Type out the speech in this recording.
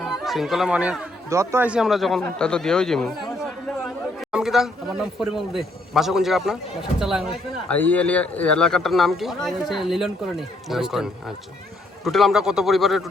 শৃঙ্খলা মানে দেওয়ার তো আইছি আমরা যখন, তা তো দিয়েও যাবো। নাম কিতা? আমার নাম পরিমল দে। বাসা কোন জায়গা আপনার? বাসা চালাং। আর এই এলাকাটার নাম কি? হচ্ছে লিলন কলোনি। আচ্ছা, টোটাল আমরা কত পরিবারের?